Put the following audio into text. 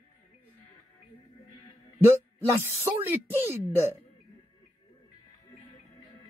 De la solitude.